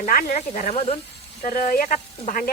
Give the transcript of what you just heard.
आणलेलाच आहे घरामधून. तर एका भांड्या.